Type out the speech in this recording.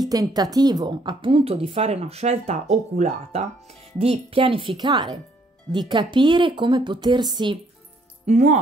Il tentativo appunto di fare una scelta oculata, di pianificare, di capire come potersi muovere.